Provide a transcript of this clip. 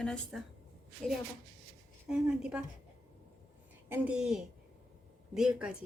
해놨어. 이리 와봐. 하영아, 니 봐. 앤디, 내일까지.